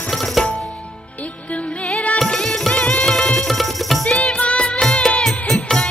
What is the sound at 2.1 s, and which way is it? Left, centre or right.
Music, centre.